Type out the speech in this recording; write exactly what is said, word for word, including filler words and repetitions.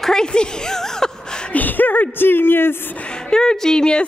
Crazy. You're a genius. You're a genius.